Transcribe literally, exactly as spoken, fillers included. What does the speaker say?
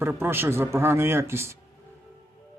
Перепрошую за погану якість.